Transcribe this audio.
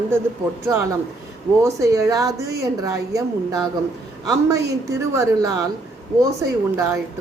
வந்தது பொற்றாளம். ஓசை எழாது என்ற ஐயம் உண்டாகும். அம்மையின் திருவருளால் ஓசை உண்டாயிற்று.